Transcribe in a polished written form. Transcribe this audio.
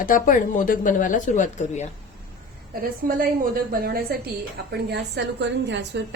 आता आपण मोदक बनवायला सुरुवात करूया. रसमलाई मोदक बनवण्यासाठी आपण गॅस चालू करून गॅसवर.